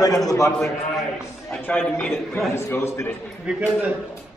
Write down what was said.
Right under the buckler. Nice. I tried to meet it, but you just ghosted it. Because